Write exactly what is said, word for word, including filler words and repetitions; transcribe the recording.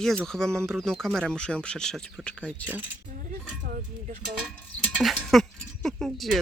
Jezu, chyba mam brudną kamerę, muszę ją przetrzeć, poczekajcie. Ile zostało dni do szkoły? Gdzie?